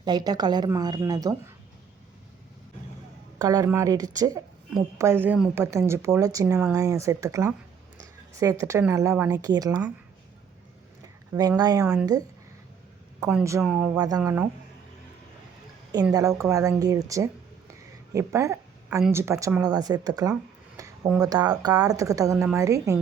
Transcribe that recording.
லைட்டாக colour மாறினதும், colour மாறிடுச்சு. 30 35 போல் சின்ன வெங்காயம் சேர்த்துக்கலாம். சேர்த்துட்டு நல்லா வணக்கிடலாம். வெங்காயம் வந்து கொஞ்சம் வதங்கணும். இந்த அளவுக்கு வதங்கிடுச்சு. இப்போ 5 பச்சை மிளகா சேர்த்துக்கலாம். உங்கள் காரத்துக்கு தகுந்த மாதிரி நீங்கள்.